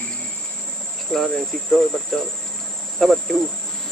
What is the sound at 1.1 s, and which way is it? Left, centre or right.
Speech, centre.